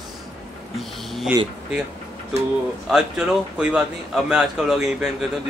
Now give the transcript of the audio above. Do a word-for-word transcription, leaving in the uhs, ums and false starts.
ये, ठीक है। तो आज चलो कोई बात नहीं, अब मैं आज का व्लॉग यहीं पे एंड करता हूँ।